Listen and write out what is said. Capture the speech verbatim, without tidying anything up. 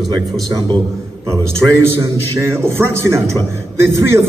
Like, for example, Barbra Streisand, Cher, or Frank Sinatra. The three of